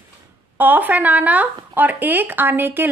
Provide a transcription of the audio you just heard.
Of an आना और एक आने के।